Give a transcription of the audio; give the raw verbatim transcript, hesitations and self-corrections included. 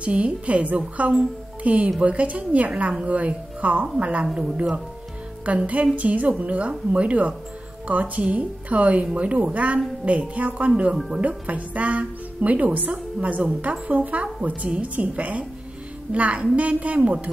Trí thể dục không thì với cái trách nhiệm làm người khó mà làm đủ được, cần thêm trí dục nữa mới được. Có trí thời mới đủ gan để theo con đường của Đức vạch ra, mới đủ sức mà dùng các phương pháp của trí chỉ vẽ. Lại nên thêm một thứ.